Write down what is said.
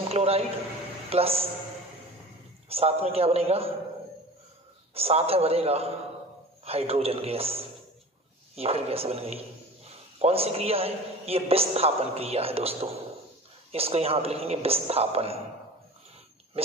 Chloride plus साथ में क्या बनेगा, साथ में बनेगा हाइड्रोजन गैस। ये फिर गैस बन गई। कौन सी क्रिया है ये? विस्थापन क्रिया है दोस्तों। इसको यहाँ पे लिखेंगे विस्थापन।